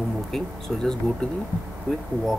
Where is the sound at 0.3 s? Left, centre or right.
Centre.